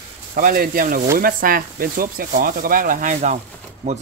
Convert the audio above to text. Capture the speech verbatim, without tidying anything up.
Các bác lên cho em là gối massage, bên shop sẽ có cho các bác là hai dòng. Một.